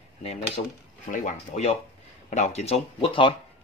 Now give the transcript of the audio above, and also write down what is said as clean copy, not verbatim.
Anh em lấy súng, lấy quằn đổ vô, bắt đầu chỉnh súng, quất thôi.